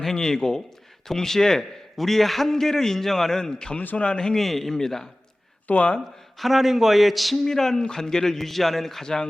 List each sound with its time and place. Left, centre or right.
0.1 s a man's voice: centre
4.7 s a man's voice: centre
5.7 s speech: left
6.4 s speech: centre
7.4 s a man's voice: centre